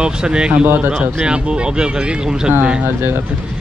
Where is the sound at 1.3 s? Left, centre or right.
Right.